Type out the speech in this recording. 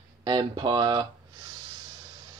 Empire.